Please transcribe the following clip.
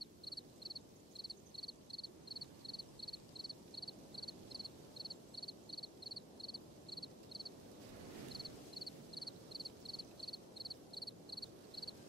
(no speech)